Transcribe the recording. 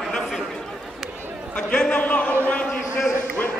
Nothing. Again, Allah Almighty says, when